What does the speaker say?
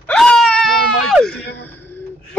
Mike.